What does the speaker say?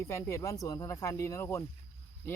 แฟนเพจบ้านสวนธนาคารดีนะทุกคน